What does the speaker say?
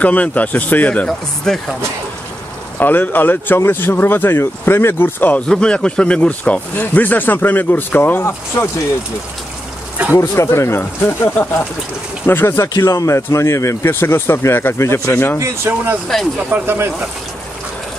Komentarz, jeszcze jeden. Zdycham. Ale ciągle jesteśmy w prowadzeniu. Premię górską. O, zróbmy jakąś premię górską. Wyznacz nam premię górską. A w przodzie jedzie. Górska premia. Na przykład za kilometr, no nie wiem, pierwszego stopnia jakaś będzie premia. Piętrze u nas w apartamentach.